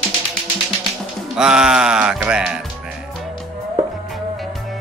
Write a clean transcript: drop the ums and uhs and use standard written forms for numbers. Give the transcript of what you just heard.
Wah, keren, keren.